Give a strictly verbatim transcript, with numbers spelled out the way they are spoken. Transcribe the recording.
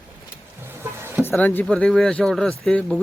सरांची प्रत्येक वेळी अशी ऑर्डर असते. बघू.